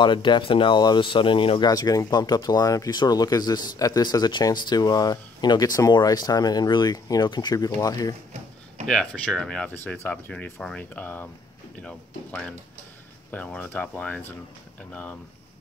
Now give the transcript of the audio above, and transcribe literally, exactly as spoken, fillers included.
Lot of depth, and now all of a sudden, you know, guys are getting bumped up the lineup. You sort of look at this at this as a chance to, uh, you know, get some more ice time and, and really, you know, contribute a lot here. Yeah, for sure. I mean, obviously, it's an opportunity for me. Um, you know, playing, playing on one of the top lines and, and um,